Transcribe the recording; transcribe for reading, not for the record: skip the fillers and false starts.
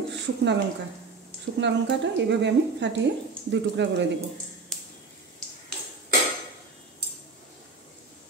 শুকনা লঙ্কাটা এইভাবে আমি ফাটিয়ে দুই টুকরা করে দিব।